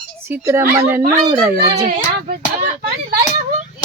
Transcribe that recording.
સીતરામાને નવરાયા જો. પાણી લાયા હું.